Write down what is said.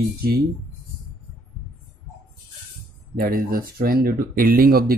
that is the strain due to yielding of the